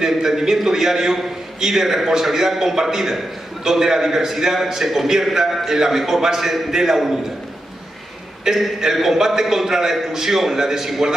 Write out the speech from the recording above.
De entendimiento diario y de responsabilidad compartida, donde la diversidad se convierta en la mejor base de la unidad. El combate contra la exclusión, la desigualdad.